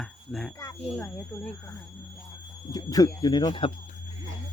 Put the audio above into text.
นะฮะ ที่ไหนตัวเลขตรงไหน อยู่ในรถครับ